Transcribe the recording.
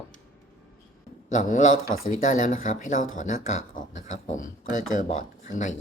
หลังเราถอดสวิตช์ได้แล้วนะครับ ให้เราถอดหน้ากากออกนะครับผมก็จะเจอบอร์ดข้างใน